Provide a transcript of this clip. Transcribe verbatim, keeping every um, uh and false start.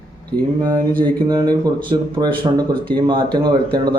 Team ഇനി ജയിക്കുന്നതിന് കുറച്ച് preparation ഉണ്ട്, കുറച്ച് ടീം മാറ്റങ്ങൾ വരുത്തേണ്ടതാ.